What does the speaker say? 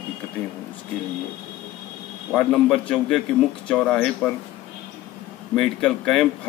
दिक्कतें हों उसके लिए। वार्ड नंबर 14 के मुख्य चौराहे पर मेडिकल कैंप।